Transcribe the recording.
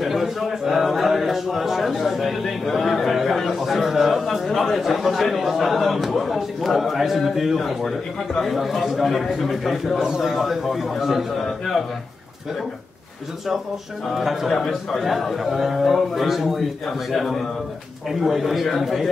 Hij is een material geworden. En als hij dan naar de negate dan mag ik gewoon nog een Is het hetzelfde als Deze hoeft niet te zijn. Anyway, deze negate.